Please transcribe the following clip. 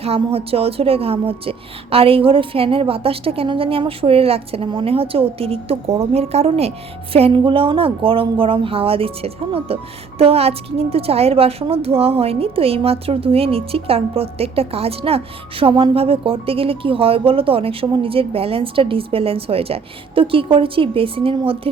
ঘাম হচ্ছে, অঝরে ঘাম হচ্ছে। আর এই ঘরে ফ্যানের বাতাসটা কেন জানি আমার শরীরে লাগছে না, মনে হচ্ছে অতিরিক্ত গরমের কারণে ফ্যানগুলোও না গরম গরম হাওয়া দিচ্ছে, জানো তো। তো আজকে কিন্তু চায়ের বাসনও ধোয়া হয়নি, তো এইমাত্র ধুয়ে নিচ্ছি, কারণ প্রত্যেকটা কাজ না সমানভাবে করতে গেলে কি হয় বলো তো, অনেক সময় নিজের ব্যালেন্সটা ডিসব্যালেন্স হয়ে যায়। তো কি করেছি, বেসিনের মধ্যে।